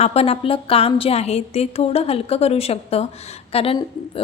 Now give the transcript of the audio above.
आपण आपलं काम जे आहे ते थोडं हलकं करू शकतो, कारण.